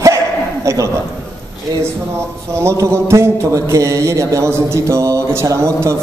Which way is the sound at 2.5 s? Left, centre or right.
Right.